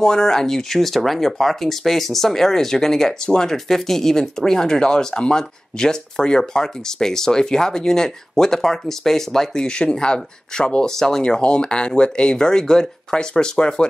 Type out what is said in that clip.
Homeowner and you choose to rent your parking space, in some areas you're going to get $250, even $300 a month just for your parking space. So if you have a unit with a parking space, likely you shouldn't have trouble selling your home, and with a very good price per square foot.